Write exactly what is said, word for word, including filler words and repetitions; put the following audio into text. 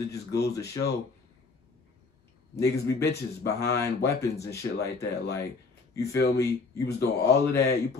It just goes to show niggas be bitches behind weapons and shit like that. Like, you feel me? You was doing all of that. You